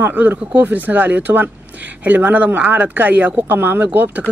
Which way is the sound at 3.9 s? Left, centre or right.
Right.